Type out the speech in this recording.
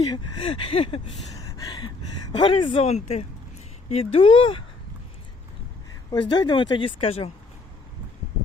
Горизонти. Іду. Ось дойдемо, тоді скажу.